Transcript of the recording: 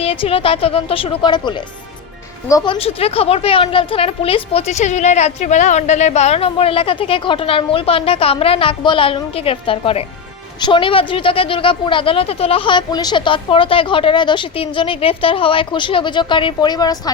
দিয়েছিল তার তদন্ত শুরু করে পুলিশ। গোপন সূত্রে খবর পেয়ে অন্ডাল থানার পুলিশ 25শে জুলাই রাত্রিবেলা অন্ডালের 12 নম্বর এলাকা থেকে ঘটনার মূল পান্ডা কামরান আকবল আলমকে গ্রেফতার করে। শনিবার ধৃতকে দুর্গাপুর আদালতে তোলা হয়। পুলিশের তৎপরতায় ঘটনায় দোষী তিনজনই গ্রেফতার হওয়ায় খুশি অভিযোগকারীর পরিবার।